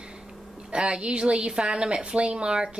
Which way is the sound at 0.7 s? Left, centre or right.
Right.